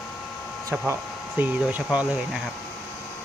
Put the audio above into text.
เฉพาะ C โดยเฉพาะเลยนะครับ